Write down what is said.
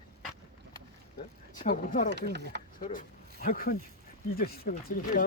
제가 우리나라 지금 뭐. 서로. 아, 그건 이저시라고 지금.